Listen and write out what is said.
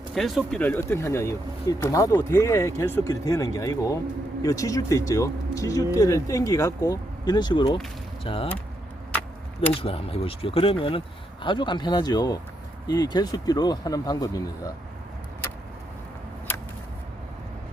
결속기를 어떻게 하냐, 이 도마도 대에 결속기를 대는 게 아니고 이 지주대 있죠. 지주대를 당겨 갖고 이런 식으로, 자, 이런 식으로 한번 해보십시오. 그러면은 아주 간편하죠. 이 결속기로 하는 방법입니다.